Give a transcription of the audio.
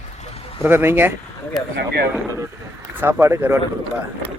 Brother, நீங்கள் சாப்பாடு கருவாட்டு குழம்பா?